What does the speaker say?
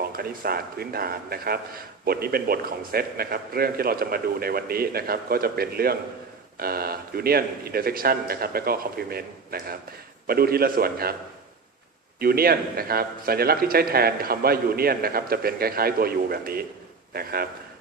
ของคณิตศาสตร์พื้นฐานนะครับ บทนี้เป็นบทของเซตนะครับ เรื่องที่เราจะมาดูในวันนี้นะครับ ก็จะเป็นเรื่อง union intersection นะครับ แล้วก็ complement นะครับ มาดูทีละส่วนครับ union นะครับ สัญลักษณ์ที่ใช้แทนคำว่า union นะครับ จะเป็นคล้ายๆตัว U แบบนี้นะครับ